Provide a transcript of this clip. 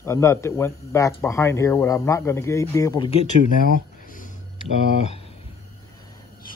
A nut that went back behind here, what I'm not going to be able to get to now.